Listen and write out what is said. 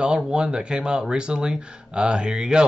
one that came out recently, here you go.